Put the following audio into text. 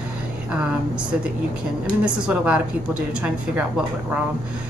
So that you can, I mean, this is what a lot of people do, trying to figure out what went wrong.